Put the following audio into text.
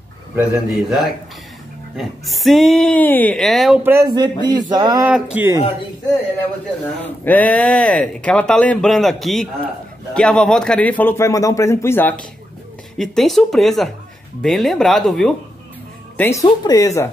Presente de Isaac? Sim, é o presente de Isaac. Ah, de ser ele, é você não. É, que ela tá lembrando aqui que a vovó do Cariri falou que vai mandar um presente pro Isaac. E tem surpresa. Bem lembrado, viu? Tem surpresa.